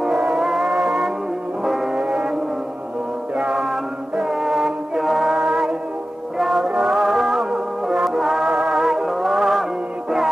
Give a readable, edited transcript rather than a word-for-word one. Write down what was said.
จำแทนใจ เราร้องเราพายคล้อง